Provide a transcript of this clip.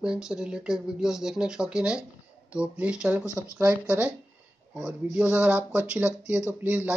से related videos देखने के शौकीन हैं तो प्लीज़ चैनल को सब्सक्राइब करें और वीडियोस अगर आपको अच्छी लगती है तो प्लीज़ लाइक।